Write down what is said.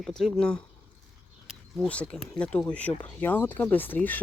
Потрібно вусики для того, щоб ягодка швидше.